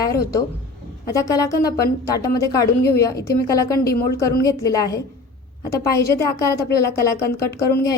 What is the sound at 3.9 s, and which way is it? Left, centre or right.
Speech, left.